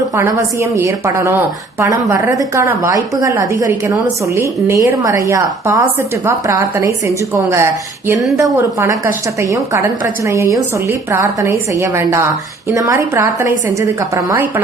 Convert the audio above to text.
பணவசியம் ஏற்படணும், பணம் வர்றதுக்கான வாய்ப்புகள் அதிகரிக்கணும்னு சொல்லி நேர்மறையா பாசிட்டிவா பிரார்த்தனை செஞ்சுக்கோங்க. எந்த ஒரு பண கஷ்டத்தையும் கடன் பிரச்சனையையும் சொல்லி பிரார்த்தனை செய்ய வேண்டாம். இந்த மாதிரி பிரார்த்தனை செஞ்சதுக்கு அப்புறமா இப்ப